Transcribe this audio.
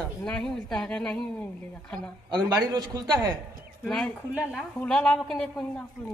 नहीं मिलता है, नहीं मिलेगा खाना। आंगनबाड़ी रोज खुलता है? नहीं खुला ला। खुला लाभ के नहीं कोई ना।